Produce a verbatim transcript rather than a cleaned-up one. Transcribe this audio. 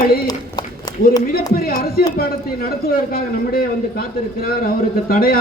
ஒரு மிகப்பெரிய அரசியல் பாடத்தை நடத்துவதற்காக நம்மிடையே வந்து காத்திருக்கிறார். அவருக்கு தடையாக.